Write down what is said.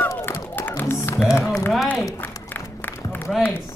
Respect. All right. All right.